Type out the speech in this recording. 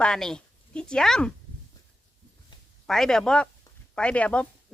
ป่านี่พี่เจียม ไปแบบบ่